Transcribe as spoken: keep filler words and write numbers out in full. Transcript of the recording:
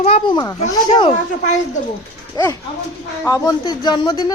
বাবু মা, আসো। পায়েস দেবো। অবন্তীর জন্মদিনে।